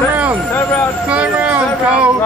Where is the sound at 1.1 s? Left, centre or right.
Right.